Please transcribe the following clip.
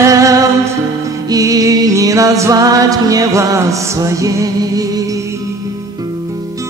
И не назвать мне вас своей.